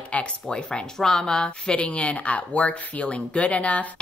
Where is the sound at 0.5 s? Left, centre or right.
Left.